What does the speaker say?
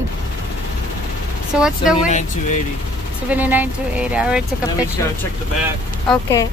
So what's the weight? 79,280. 79,280. I already took a picture. Then we just got to check the back. Okay.